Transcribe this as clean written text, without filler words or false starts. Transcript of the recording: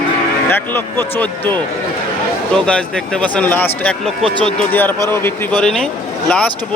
1,14,000। তো গাইজ দেখতে পাচ্ছেন লাস্ট 1,14,000 দেওয়ার পরেও বিক্রি করিনি লাস্ট।